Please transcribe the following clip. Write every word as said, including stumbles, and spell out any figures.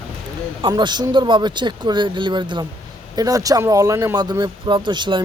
আমরা সুন্দরভাবে চেক করে ডেলিভারি দিলাম। এটা হচ্ছে আমরা অনলাইনের মাধ্যমে পুরাতন সেলাই।